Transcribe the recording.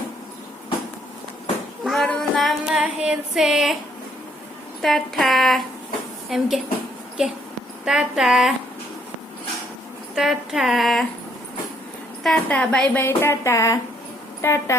મારું નામ માહિર છે. ટાટા એમ કે Tata Tata Tata, bye bye, Tata Tata.